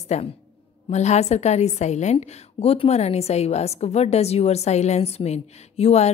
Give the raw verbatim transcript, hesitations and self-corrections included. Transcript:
Them. Malhar Sarkar is silent. Gotma Rani Sahib asks, "What does your silence mean? You are